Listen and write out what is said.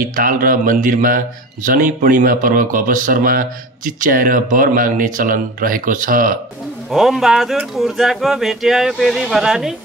ताल र मन्दिरमा जनै पूर्णिमा पर्वको अवसरमा चिच्याएर वर माग्ने चलन रहेको छ। होम बहादुर पूर्जाको भेटिआयो पेदी भरानी।